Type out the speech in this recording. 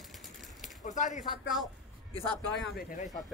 उस्ताद, इस हाथ पे आओ, इस हाथ पे आओ, यहाँ बैठेगा, इस हाथ पे।